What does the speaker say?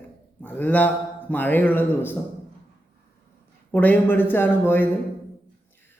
നല്ല മഴയുള്ള ദിവസം. കുടയും പിടിച്ചാണ് പോയത്.